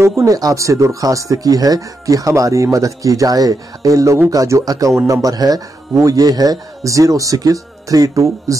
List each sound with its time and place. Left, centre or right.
0.0 s speech: right